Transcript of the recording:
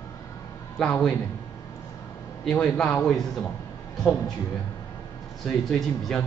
辣味呢？因为辣味是什么？痛觉，所以最近比较。